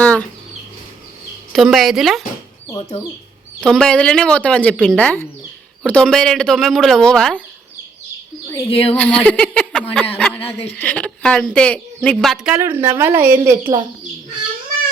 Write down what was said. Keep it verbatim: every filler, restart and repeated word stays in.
తొంభై ఐదులో? పోతావు. తొంభై ఐదులోనే పోతావని చెప్పిండా? ఇప్పుడు తొంభై రెండు తొంభై మూడులో పోవా? ఇదేమో మన మన మన అదృష్టం. అంతే. నీకు బతకాలి ఉందా మళ్ళా? ఏంది ఎట్లా?